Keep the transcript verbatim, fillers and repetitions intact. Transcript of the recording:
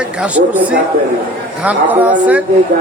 ঘাস করছি, ধান করা আছে।